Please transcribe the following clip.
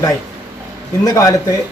ഇന്ന് കാലത്ത്.